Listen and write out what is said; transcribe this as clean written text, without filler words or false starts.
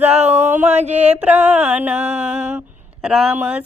जाओ माझे प्राण. राम.